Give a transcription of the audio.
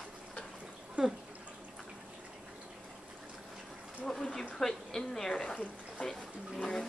What would you put in there that could fit in there?